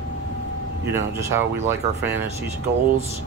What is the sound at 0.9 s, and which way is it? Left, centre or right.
Speech, centre.